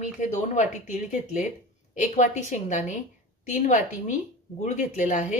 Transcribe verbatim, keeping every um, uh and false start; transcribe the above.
मी इथे दोन वाटी तीळ घेतलेत, एक वाटी शेंगदाणे, तीन वाटी मी गूळ घेतलेला आहे.